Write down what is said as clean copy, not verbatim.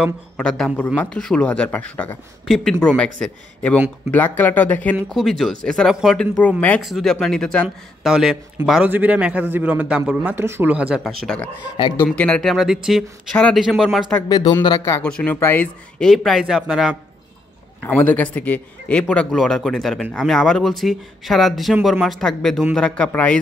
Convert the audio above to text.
ওটার দাম পড়বে মাত্র 16,500 টাকা 15 প্রো ম্যাক্সের। এবং ব্ল্যাক কালারটাও দেখেন খুবই জোস। এছাড়া 14 প্রো ম্যাক্স যদি আপনারা নিতে চান তাহলে 12 GB RAM 1000 GB রমের দাম পড়বে মাত্র 16,500 টাকা। একদম কেনা রেটে আমরা দিচ্ছি। সারা ডিসেম্বর মাস থাকবে ধুমধারাক্কা আকর্ষণীয় প্রাইস। এই প্রাইসে আপনারা আমাদের কাছ থেকে এই প্রোডাক্টগুলো অর্ডার করে নিতে পারবেন। আমি আবার বলছি, সারা ডিসেম্বর মাস থাকবে ধুমধারাক্কা প্রাইস।